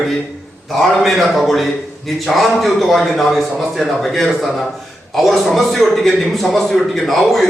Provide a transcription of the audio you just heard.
ತಾಳ್ಮೆನ ತಗೊಳ್ಳಿ, ಶಾಂತಿಯುತವಾಗಿ ನಾವು ಈ ಸಮಸ್ಯೆಯನ್ನ ಬಗೆಹರಿಸೋಣ. ಅವರ ಸಮಸ್ಯೆಯೊಟ್ಟಿಗೆ ನಿಮ್ಮ ಸಮಸ್ಯೆಯೊಟ್ಟಿಗೆ ನಾವು.